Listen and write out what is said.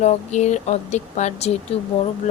ব্লগের অর্ধেক পার্ট যেহেতু বড়।